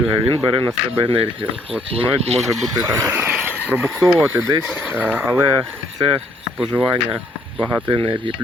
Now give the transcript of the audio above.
Він бере на себе енергію. От воно може бути там пробуксовувати десь, але це споживання багато енергії.